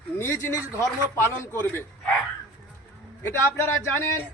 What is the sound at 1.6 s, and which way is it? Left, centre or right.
Speech, left.